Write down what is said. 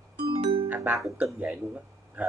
Anh ba cũng tin vậy luôn á.